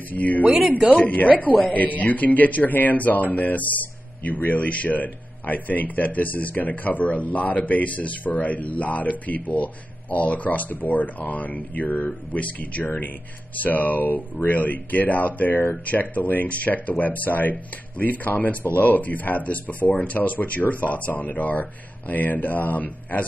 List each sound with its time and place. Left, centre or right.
0.1 s speech: left
0.6 s speech: centre
1.0 s speech: left
12.8 s speech: left